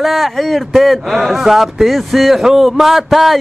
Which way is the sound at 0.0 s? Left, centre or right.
Centre.